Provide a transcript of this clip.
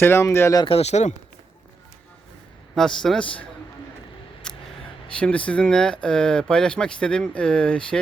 Selam değerli arkadaşlarım. Nasılsınız? Şimdi sizinle paylaşmak istediğim şey.